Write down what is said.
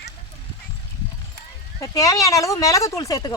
இப்போ தேவையான அளவு மிளகுத்தூள் சேர்த்துக்கிறோம்.